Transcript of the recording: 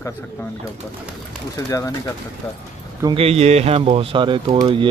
कर सकता हूँ इनके ऊपर, उससे ज़्यादा नहीं कर सकता क्योंकि ये हैं बहुत सारे, तो ये।